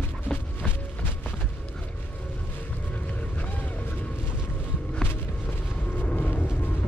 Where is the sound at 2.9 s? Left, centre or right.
Left.